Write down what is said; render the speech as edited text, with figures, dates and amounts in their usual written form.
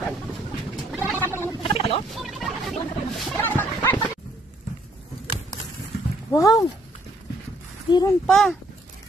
Wow! Meron pa.